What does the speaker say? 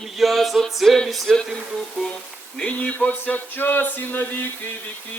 Ім'я з Отцем і Святим Духом, нині і повсякчас і на віки віків.